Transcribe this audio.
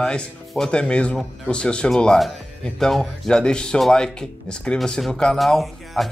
Ou até mesmo o seu celular. Então já deixe seu like, inscreva-se no canal,